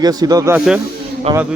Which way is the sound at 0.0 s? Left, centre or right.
Centre.